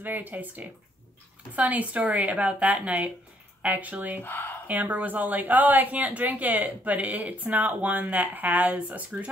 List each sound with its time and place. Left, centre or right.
0.0 s a woman's voice: right
4.2 s speech: left
4.6 s a woman's voice: right